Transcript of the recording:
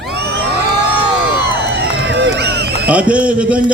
అదే విధంగా.